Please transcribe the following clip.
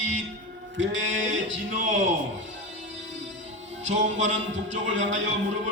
배진호. 초홍관은 북쪽을 향하여 무릎을